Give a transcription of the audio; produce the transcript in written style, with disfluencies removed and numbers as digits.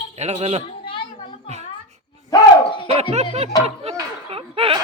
వెనకదను.